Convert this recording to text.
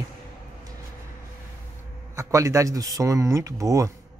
A qualidade do som é muito boa.